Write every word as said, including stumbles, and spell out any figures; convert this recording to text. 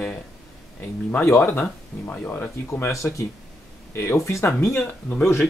É em Mi maior, né? Mi maior aqui começa aqui. Eu fiz na minha, no meu jeito.